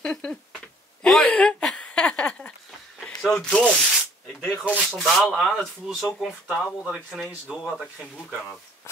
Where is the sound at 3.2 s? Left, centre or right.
Centre.